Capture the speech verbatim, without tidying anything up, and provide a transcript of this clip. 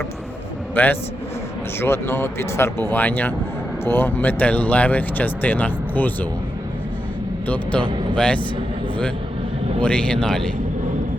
Без жодного підфарбування по металевих частинах кузову. Тобто весь в оригіналі.